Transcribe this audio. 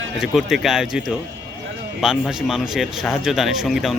যে কর্তৃক আয়োজিত বানভাসী মানুষের সাহায্য দানে সঙ্গীতা।